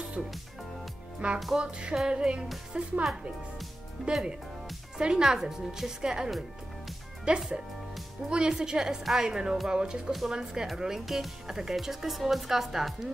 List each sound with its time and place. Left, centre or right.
1.2 s music: right
2.0 s speech: centre